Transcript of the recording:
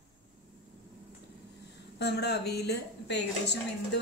അപ്പോൾ നമ്മുടെ അവിയൽ ഇപ്പം ഏകദേശം വെന്ത്.